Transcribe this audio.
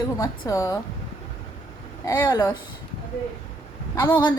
ঘুমাচ্ছ? এই অলস, নামো ওখান।